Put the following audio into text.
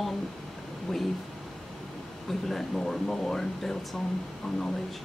On, we've learnt more and more and built on our knowledge.